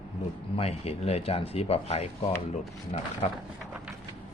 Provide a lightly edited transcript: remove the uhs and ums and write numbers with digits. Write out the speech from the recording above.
หลุดไม่เห็นเลยอาจารย์ศรีประไพก็หลุดนะครับ